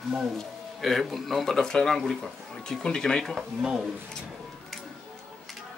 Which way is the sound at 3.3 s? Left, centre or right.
Centre.